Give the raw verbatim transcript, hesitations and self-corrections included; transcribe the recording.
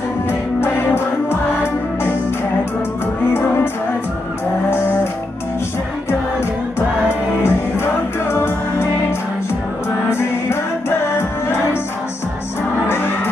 นิทไปวันวันๆเป็นแค่คนคุยของเธอเท่านั้นฉันก็ลืมไปไม่รบกวนให้เธอช่วยมากมาย I'm so so sorry.